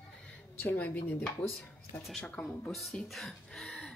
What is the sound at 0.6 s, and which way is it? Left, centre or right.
Speech, left.